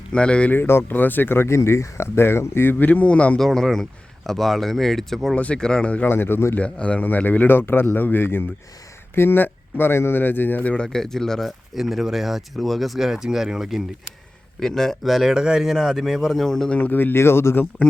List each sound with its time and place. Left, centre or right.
0.1 s speech: centre
0.5 s speech: left
3.3 s speech: centre
5.4 s speech: centre
6.1 s speech: left
6.6 s a man's voice: centre
10.8 s speech: centre
14.6 s speech: centre
16.7 s a man's voice: left